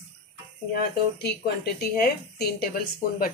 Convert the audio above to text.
यहाँ तो ठीक क्वांटिटी है, 3 टेबलस्पून।